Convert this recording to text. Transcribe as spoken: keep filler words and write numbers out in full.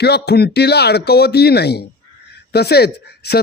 किंवा खुंटीला अडकवतही नाही. तसेच. स.